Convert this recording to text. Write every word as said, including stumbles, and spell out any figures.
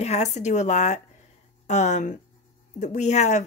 It has to do a lot. Um, we have